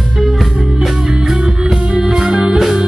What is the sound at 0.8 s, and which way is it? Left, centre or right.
Music, centre.